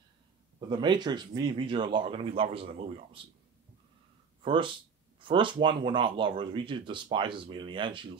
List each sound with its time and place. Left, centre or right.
0.6 s speech: centre
4.4 s speech: centre